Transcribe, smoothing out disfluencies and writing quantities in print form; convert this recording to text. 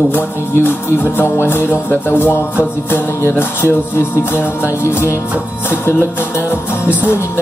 One of you, even though I hate them, got that warm fuzzy feeling, yeah, them chills just to get them. Now you getting fucking sick of looking at them. You swear you